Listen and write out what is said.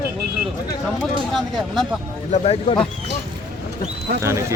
దానికి.